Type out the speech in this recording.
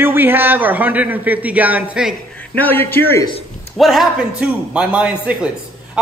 Here we have our 150-gallon tank. Now you're curious, what happened to my Mayan cichlids?